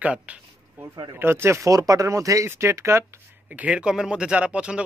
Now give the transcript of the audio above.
কাট, এটা হচ্ছে 4 পার্টের মধ্যে স্ট্রেট কাট, ঘের কমের মধ্যে যারা পছন্দ।